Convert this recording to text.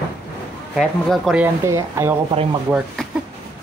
Kahit magka-kuryente, ayoko pa rin mag-work.